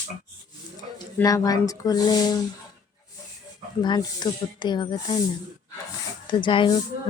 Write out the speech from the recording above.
না ভাঁজ করলে ভাঁজ তো করতেই হবে, তাই না? তো যাই হোক।